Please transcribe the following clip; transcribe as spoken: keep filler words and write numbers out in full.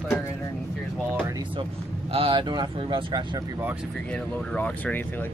Right underneath here as well already, so uh, don't have to worry about scratching up your box if you're getting a load of rocks or anything like